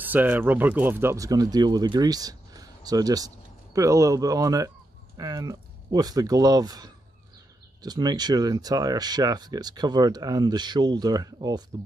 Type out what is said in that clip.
This rubber gloved up is going to deal with the grease, so just put a little bit on it, and with the glove just make sure the entire shaft gets covered and the shoulder of the